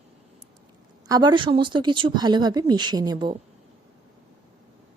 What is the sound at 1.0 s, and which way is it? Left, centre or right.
A woman's voice, centre.